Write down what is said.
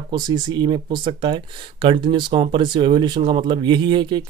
आपको CCE में पूछ सकता है। Continuous comprehensive evaluation का मतलब यही है कि।